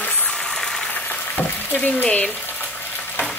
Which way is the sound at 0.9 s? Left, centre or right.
Left.